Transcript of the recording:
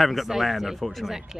Haven't got the land, unfortunately. Exactly.